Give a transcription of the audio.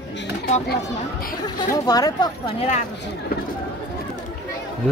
पक्लसमा म भरे पक भनेर आएको छु।